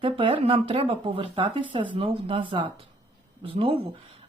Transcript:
Тепер нам треба повертатися знов назад. Знову.